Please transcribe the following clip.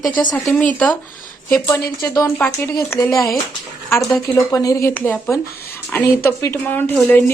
त्याच्यासाठी मी इथं हे पनीरचे 2 पाकिट घेतलेले आहेत. अर्धा किलो पनीर घेतले आपण आणि इथं पीठ मळून ठेवले.